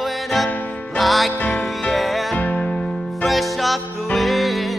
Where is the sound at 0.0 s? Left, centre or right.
Centre.